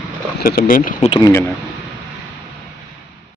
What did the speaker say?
त्याचा बेल्ट उतरून घेणार.